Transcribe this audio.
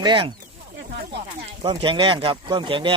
แรง ความแข็งแรงครับ ความแข็งแรง